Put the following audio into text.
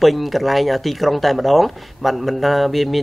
ពេញកន្លែងទីក្រុងតែម្ដងបាទមិនថាវាមាន។